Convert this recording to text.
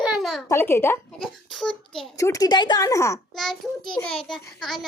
না। তাহলে কে এটা? এটা ছুটতে। ছুটকিটাই তো আনহা। না, ছুটি না, এটা আনা।